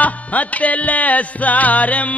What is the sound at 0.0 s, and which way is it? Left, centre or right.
Music, left.